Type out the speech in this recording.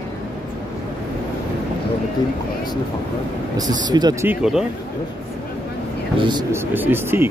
Aber mit dem Preis ein Fahrrad. Es ist wieder Teak, oder? Es ist Teak.